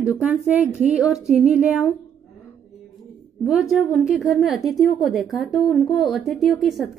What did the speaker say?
दुकान से घी और चीनी ले आऊं। वो जब उनके घर में अतिथियों को देखा तो उनको अतिथियों की।